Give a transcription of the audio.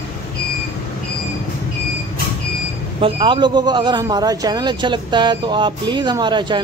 बस आप लोगों को अगर हमारा चैनल अच्छा लगता है तो आप प्लीज़ हमारा चैनल।